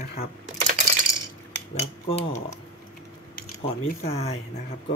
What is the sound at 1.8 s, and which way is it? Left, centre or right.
Speech, left.